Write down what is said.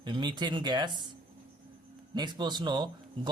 Methane gas. Next প্রশ্ন,